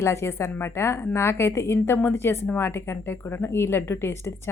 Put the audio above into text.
ఇలా చేశాను అనమాట. నాకైతే ఇంతకుముందు చేసిన వాటికంటే కూడా ఈ లడ్డు టేస్ట్.